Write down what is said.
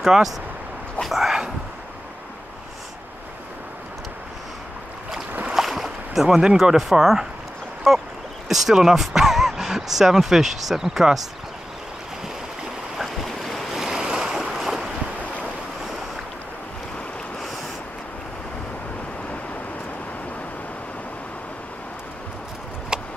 Cast. That one didn't go that far. Oh, it's still enough. 7 fish, 7 cast.